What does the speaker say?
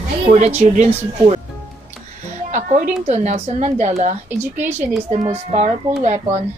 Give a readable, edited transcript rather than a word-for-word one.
For the children's poor. According to Nelson Mandela, education is the most powerful weapon.